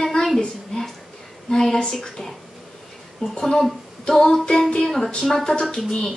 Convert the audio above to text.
ないんですよね。ないらしくて、もうこの同点っていうのが決まった時に。